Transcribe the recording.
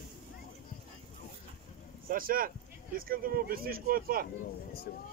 Саша, искам да ми обясниш кое е това.